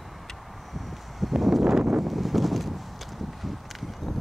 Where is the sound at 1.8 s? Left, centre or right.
Centre.